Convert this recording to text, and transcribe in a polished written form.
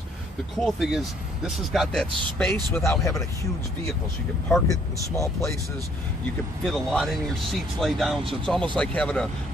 The cool thing is this has got that space without having a huge vehicle, so you can park it in small places. You can fit a lot in your seats lay down, so it's almost like having a